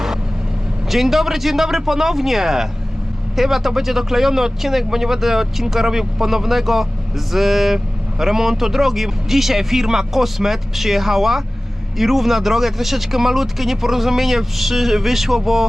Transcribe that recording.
Dzień dobry, dzień dobry ponownie! Chyba to będzie doklejony odcinek, bo nie będę odcinka robił ponownego z remontu drogi. Dzisiaj firma Kosmet przyjechała i równa drogę, troszeczkę malutkie nieporozumienie wyszło, bo